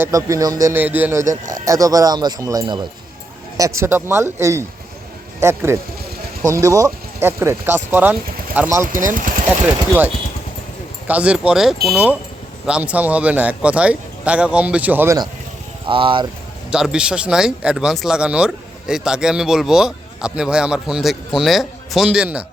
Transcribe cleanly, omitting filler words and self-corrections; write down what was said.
একটা প্রিমিয়াম দেন, এই দেন, ওই দেন, এত প্যারা আমরা সামলাই না ভাই। এক সেট আপ মাল এই এক রেট, ফোন দেবো এক রেট, কাজ করান আর মাল কিনেন এক রেট। কি ভাই, কাজের পরে কোনো রামসাম হবে না, এক কথায় টাকা কম বেশি হবে না। আর যার বিশ্বাস নাই অ্যাডভান্স লাগানোর, এই তাকে আমি বলবো আপনি ভাই আমার ফোনে ফোন দেন না।